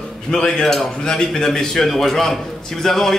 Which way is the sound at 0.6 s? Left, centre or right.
Centre.